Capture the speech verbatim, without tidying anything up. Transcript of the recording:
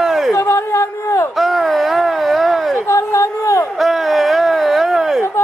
Somebody unmute! Hey, hey, hey! Somebody unmute! Hey, hey, hey!